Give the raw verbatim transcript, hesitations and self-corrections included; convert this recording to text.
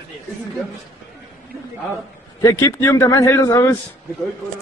Der kippt nicht um, der Mann hält das aus.